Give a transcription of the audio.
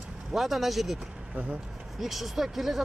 Лада ана жерде тұр. Екі шестой келе.